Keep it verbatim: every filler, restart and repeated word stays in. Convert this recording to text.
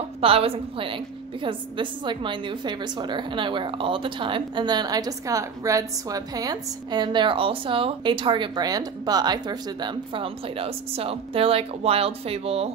But I wasn't complaining because this is like my new favorite sweater and I wear it all the time. And then I just got red sweatpants, and they're also a Target brand, but I thrifted them from Plato's. So they're like Wild Fable.